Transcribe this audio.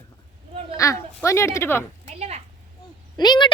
ആ പൊന്നു എടുത്തിട്ട് പോ. നീ ഇങ്ങോട്ട്.